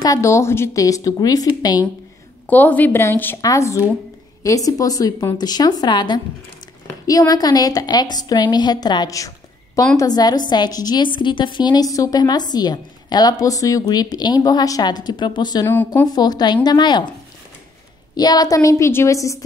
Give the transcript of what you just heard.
Marcador de texto Griff Pen, cor vibrante azul, esse possui ponta chanfrada. E uma caneta Extreme Retrátil, ponta 07 de escrita fina e super macia. Ela possui o grip emborrachado que proporciona um conforto ainda maior. E ela também pediu esses